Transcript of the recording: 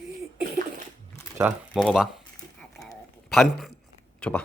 자, 먹어봐. 반 줘봐.